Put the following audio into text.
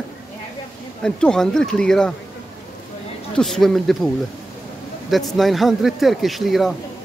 And 200 lira to swim in the pool. That's 900 Turkish lira.